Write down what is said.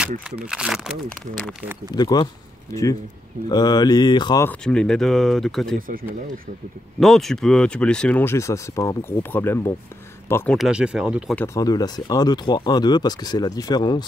Tu veux que je te mette sur ça ou je te mets à côté? De quoi? Les rares, tu me les mets de côté. Ça, je mets là ou je suis à côté? Non, tu peux laisser mélanger, ça, c'est pas un gros problème. Bon. Par contre, là, j'ai fait 1, 2, 3, 4, 1, 2. Là, c'est 1, 2, 3, 1, 2 parce que c'est la différence.